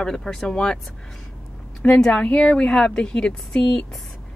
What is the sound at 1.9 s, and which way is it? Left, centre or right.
Speech, centre.